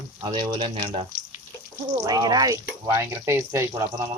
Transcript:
അതേപോലെ തന്നെ ഉണ്ടാ. ഭയങ്കര ടേസ്റ്റ് ആയിക്കോളാം. അപ്പൊ നമ്മൾ.